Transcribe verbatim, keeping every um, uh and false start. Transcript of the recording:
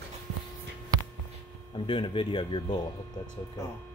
I'm doing a video of your bull. I hope that's okay. Oh.